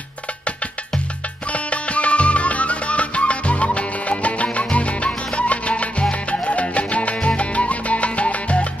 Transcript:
(no speech)